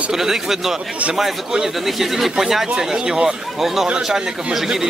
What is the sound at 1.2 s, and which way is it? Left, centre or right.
Speech, centre.